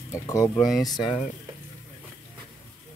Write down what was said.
The cobra inside.